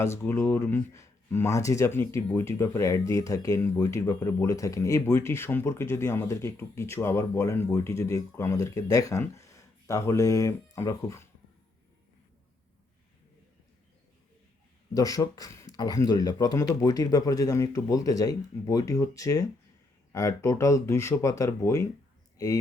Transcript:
কাজগুলোর মাঝে যে আপনি একটি বইটির ব্যাপারে অ্যাড দিয়ে থাকেন, বইটির ব্যাপারে বলে থাকেন, এই বইটি সম্পর্কে যদি আমাদেরকে একটু কিছু আবার বলেন, বইটি যদি একটু আমাদেরকে দেখান, তাহলে আমরা খুব। দর্শক আলহামদুলিল্লাহ, প্রথমত বইটির ব্যাপারে যদি আমি একটু বলতে যাই, বইটি হচ্ছে টোটাল 200 পাতার বই। এই।